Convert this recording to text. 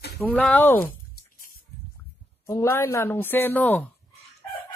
Hong la o. Hong la in la nong sen o.